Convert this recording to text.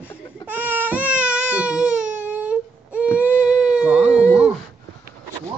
का माँ?